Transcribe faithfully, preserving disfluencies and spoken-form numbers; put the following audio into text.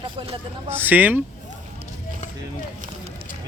সিম।